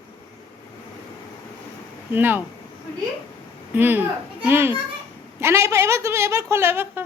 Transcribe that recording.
নাও। হুম হুম না, এবার তুমি এবার খোলো, এবার।